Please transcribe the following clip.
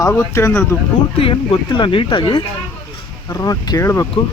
ಆಗುತ್ತೆ ಅನ್ನೋದು ಪೂರ್ತಿ ಏನು ಗೊತ್ತಿಲ್ಲ ನೀಟಾಗಿ, ಯಾರನ್ನ ಕೇಳಬೇಕು.